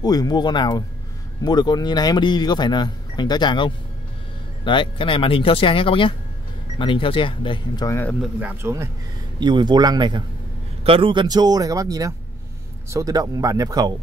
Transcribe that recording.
Ui, mua con nào mua được con như này mà đi thì có phải là hoành tá tràng không? Đấy, cái này màn hình theo xe nhé các bác nhé. Màn hình theo xe. Đây em cho âm lượng giảm xuống này. Yêu vô lăng này, cruise control này các bác nhìn không? Số tự động bản nhập khẩu.